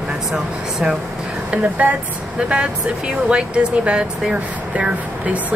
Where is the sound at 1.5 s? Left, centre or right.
Right.